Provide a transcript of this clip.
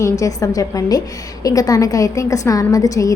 ఏం చేస్తాం చెప్పండి. ఇంకా తనకైతే ఇంకా స్నానం అది.